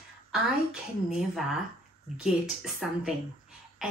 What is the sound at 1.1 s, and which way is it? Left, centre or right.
Speech, centre.